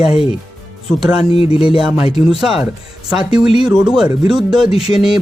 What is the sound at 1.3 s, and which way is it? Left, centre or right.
Speech, left.